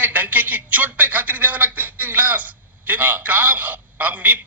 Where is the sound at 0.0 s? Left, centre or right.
Right.